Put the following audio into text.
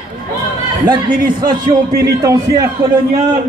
L'administration pénitentiaire coloniale.